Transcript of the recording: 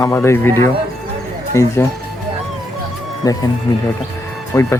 আবার ওই ভিডিও, এই যে দেখেন ভিডিওটা ওই পাশে।